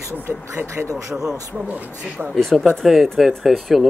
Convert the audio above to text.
Ils sont peut-être très très dangereux en ce moment, je ne sais pas. Ils ne sont pas très très très sûrs.